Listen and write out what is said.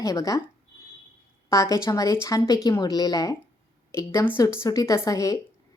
हे बघा, पाक याच्यामध्ये छानपैकी मुरलेला आहे, एकदम सुटसुटीत असं हे.